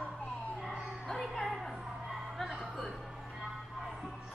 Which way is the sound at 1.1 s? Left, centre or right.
Centre.